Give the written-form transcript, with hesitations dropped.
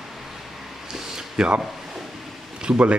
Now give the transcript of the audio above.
Ja, super lecker.